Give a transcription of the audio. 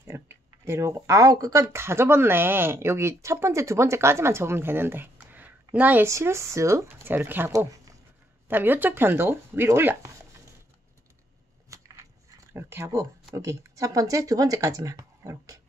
이렇게 내려오고, 아우, 끝까지 다 접었네. 여기 첫 번째, 두 번째까지만 접으면 되는데 나의 실수. 자, 이렇게 하고, 그 다음에 이쪽 편도 위로 올려. 이렇게 하고 여기 첫 번째, 두 번째까지만 이렇게.